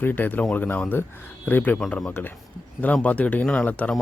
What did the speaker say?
Free டயத்தில் உங்களுக்கு நான் வந்து ரீப்ளை பண்ணுறேன் மக்களே. இதெல்லாம் பார்த்துக்கிட்டிங்கன்னா நல்ல தரமான.